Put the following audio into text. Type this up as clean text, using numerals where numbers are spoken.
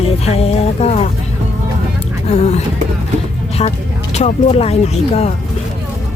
แท้แล้วก็ ทักชอบลวดลายไหนก็